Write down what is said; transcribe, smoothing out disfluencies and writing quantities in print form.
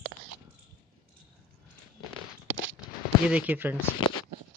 ये देखिए फ्रेंड्स।